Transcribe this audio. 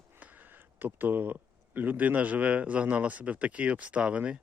Тобто людина живе, загнала себе в такі обставини.